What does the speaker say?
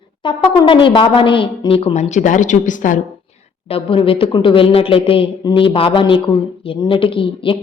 తప్పకుండా నీ బాబానే నీకు మంచి దారి చూపిస్తారు. డబ్బును వెతుక్కుంటూ వెళ్ళినట్లయితే నీ బాబా నీకు ఎన్నటికీ.